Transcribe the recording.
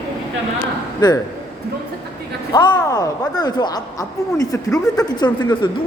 있잖아. 네. 드럼 세탁기 같이. 아, 맞아요. 저 앞부분이 진짜 드럼 세탁기처럼 생겼어요. 누구